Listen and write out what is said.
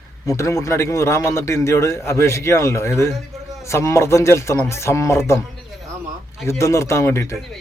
മുട്ടിന് മുട്ടിനടിക്കുമ്പോൾ ഇറാൻ വന്നിട്ട് ഇന്ത്യയോട് അപേക്ഷിക്കുകയാണല്ലോ, ഏത് സമ്മർദ്ദം ചെലുത്തണം, സമ്മർദ്ദം, യുദ്ധം നിർത്താൻ വേണ്ടിയിട്ട്.